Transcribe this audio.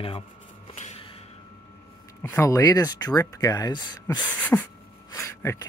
The latest drip, guys. Okay.